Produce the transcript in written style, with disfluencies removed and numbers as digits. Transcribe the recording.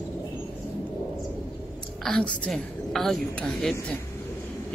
Ask them how you can help them.